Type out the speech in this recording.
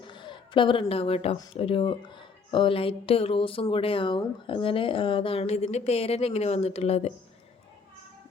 Flower ഉണ്ടാവും കേട്ടോ. ഒരു ലൈറ്റ് റോസും കൂടെ ആവും. അങ്ങനെ അതാണ് ഇതിന്റെ പേര് തന്നെ ഇങ്ങനെ വന്നിട്ടുള്ളത്.